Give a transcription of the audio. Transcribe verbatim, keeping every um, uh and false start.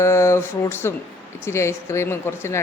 ഫ്രൂട്ട്സും ഇച്ചിരി ഐസ്ക്രീമും കുറച്ച്.